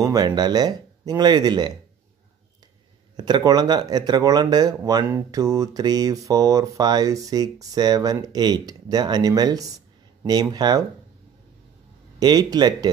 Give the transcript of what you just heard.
വേണ്ട അല്ലേ? നിങ്ങൾ എഴുതില്ലേ? എത്ര കോളം ഉണ്ട്? 1 2 3 4 5 6 7 8. The animals name have 8 letters.